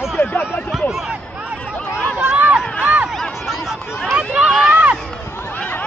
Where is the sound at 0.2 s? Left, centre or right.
Left.